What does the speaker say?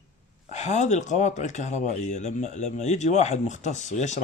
هذه القواطع الكهربائية لما يجي واحد مختص ويشرح.